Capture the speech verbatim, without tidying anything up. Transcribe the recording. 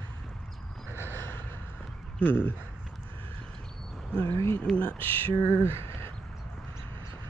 Hmm. All right, I'm not sure.